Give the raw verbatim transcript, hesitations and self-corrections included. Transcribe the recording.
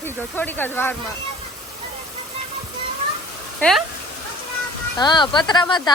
ગયો થોડીક જ વારમાં. હે, હા, પતરામાં.